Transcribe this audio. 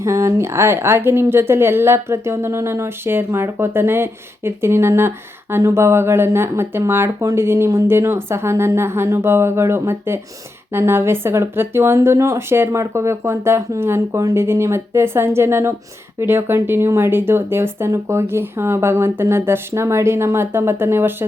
ಹಾಗೆ ನಿಮ್ಮ ಜೊತೇಲಿ ಎಲ್ಲ ಪ್ರತಿಯೊಂದನ್ನು ನಾನು ಶೇರ್ ಮಾಡ್ಕೋತಾನೆ ಇರ್ತೀನಿ ನನ್ನ ಅನುಭವಗಳನ್ನು. ಮತ್ತು ಮಾಡ್ಕೊಂಡಿದ್ದೀನಿ, ಮುಂದೆನೂ ಸಹ ನನ್ನ ಅನುಭವಗಳು ಮತ್ತು ನನ್ನ ಹವ್ಯಾಸಗಳು ಪ್ರತಿಯೊಂದೂ ಶೇರ್ ಮಾಡ್ಕೋಬೇಕು ಅಂತ ಅಂದ್ಕೊಂಡಿದ್ದೀನಿ. ಮತ್ತು ಸಂಜೆ ನಾನು ವಿಡಿಯೋ ಕಂಟಿನ್ಯೂ ಮಾಡಿದ್ದು ದೇವಸ್ಥಾನಕ್ಕೆ ಹೋಗಿ ಭಗವಂತನ ದರ್ಶನ ಮಾಡಿ ನಮ್ಮ 19ನೇ ವರ್ಷ.